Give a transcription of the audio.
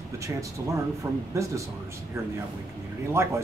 The chance to learn from business owners here in the Abilene community, and likewise.